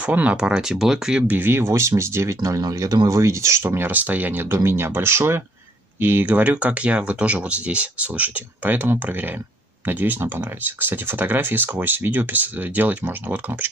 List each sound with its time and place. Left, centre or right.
0.0 s speech: right
1.2 s speech: right
2.4 s speech: right
3.9 s speech: right
6.5 s speech: right